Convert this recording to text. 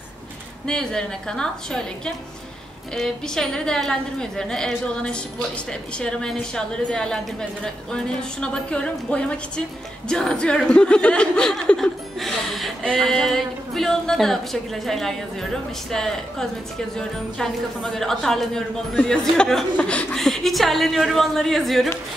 Ne üzerine kanal? Şöyle ki bir şeyleri değerlendirme üzerine, evde olan işte işe yaramayan eşyaları değerlendirme üzerine. Örneğin şuna bakıyorum, boyamak için can atıyorum. Blogumda da bu şekilde şeyler yazıyorum. İşte kozmetik yazıyorum, kendi kafama göre atarlanıyorum, onları yazıyorum. İçerleniyorum, onları yazıyorum.